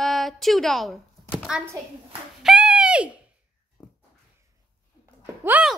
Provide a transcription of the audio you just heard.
$2. I'm taking the Hey! Well,